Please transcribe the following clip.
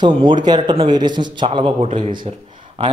So మూడు character variations చాలా బాగా పోర్ట్రే చేశారు.